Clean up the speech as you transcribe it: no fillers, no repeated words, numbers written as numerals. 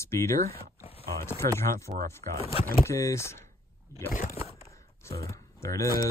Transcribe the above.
Speeder. It's a treasure hunt for I forgot M case. Yep. So there it is.